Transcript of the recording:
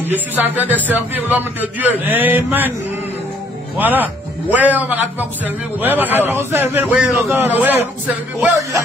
Je suis en train de servir l'homme de Dieu. Amen. Voilà. Wewe bakati bakuservir. Wewe bakati bakuservir ku dinosaure, wewe. Kuservir. Wewe.